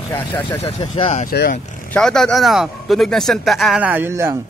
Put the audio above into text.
Siya yun. Shoutout ano, tunog ng Santa Ana, yun lang.